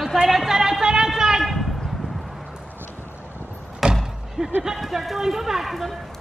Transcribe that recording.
Outside, outside, outside, outside. Circle and go back to them.